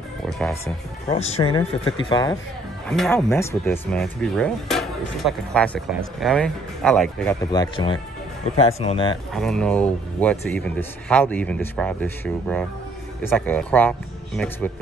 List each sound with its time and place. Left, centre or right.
0.4 s speech: centre
1.0 s speech: left
2.9 s speech: centre
7.5 s speech: centre
9.3 s speech: centre